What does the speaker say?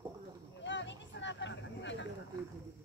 Ya, ini serapan.